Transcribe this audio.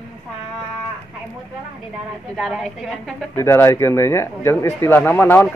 Sa kaemut we lah didaraikeun. Didaraikeun. Didaraikeun deui nya, jeung istilah nama naon?